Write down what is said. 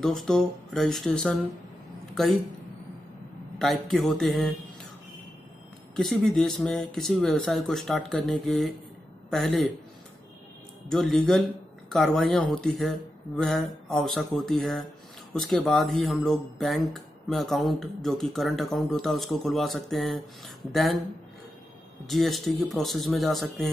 दोस्तों, रजिस्ट्रेशन कई टाइप के होते हैं। किसी भी देश में किसी भी व्यवसाय को स्टार्ट करने के पहले जो लीगल कार्रवाइयाँ होती है वह आवश्यक होती है। उसके बाद ही हम लोग बैंक में अकाउंट, जो कि करंट अकाउंट होता है, उसको खुलवा सकते हैं। Then GST की प्रोसेस में जा सकते हैं।